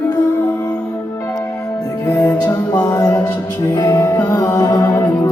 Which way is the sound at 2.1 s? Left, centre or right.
Left.